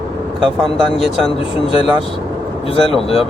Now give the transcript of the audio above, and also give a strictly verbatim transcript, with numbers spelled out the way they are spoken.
Kafamdan geçen düşünceler güzel oluyor.